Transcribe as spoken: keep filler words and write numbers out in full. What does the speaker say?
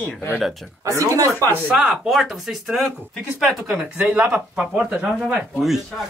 É verdade, Thiago. Assim que nós passar a porta, vocês trancam. Fica esperto, câmera. Quiser ir lá pra, pra porta já, já vai. Ui.